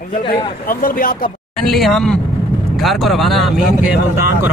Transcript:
अफजल भाई आपका। फाइनली हम घर को रवाना, अमीन के मुल्तान को।